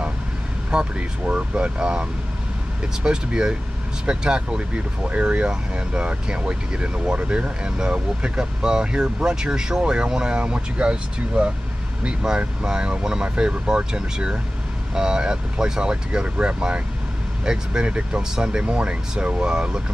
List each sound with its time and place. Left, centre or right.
0.7 s speech: right
1.8 s speech: centre
4.6 s speech: right